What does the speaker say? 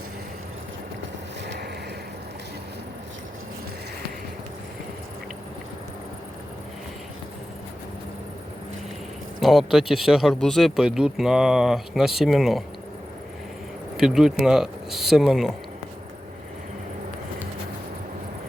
Ну, вот эти все гарбузы пойдут на семено. Підуть на семено.